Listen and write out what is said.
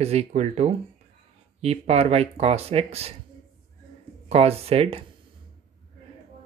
Is equal to e power y cos x cos z.